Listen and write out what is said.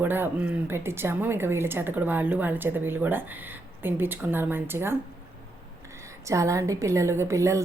కూడా పెట్టించాము. ఇంకా వీళ్ళ చేత కూడా వాళ్ళు, వాళ్ళ చేత వీళ్ళు కూడా తినిపించుకున్నారు మంచిగా. చాలా అంటే పిల్లలు.